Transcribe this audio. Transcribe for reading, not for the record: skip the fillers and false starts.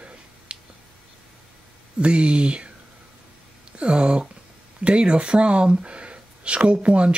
The data from Scope 1